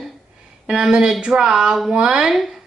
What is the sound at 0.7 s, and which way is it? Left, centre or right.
Speech, centre.